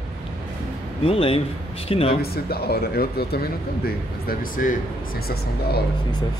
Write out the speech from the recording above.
Não lembro, acho que não. Deve ser da hora. Eu também nunca andei, mas deve ser sensação da hora. Sensação.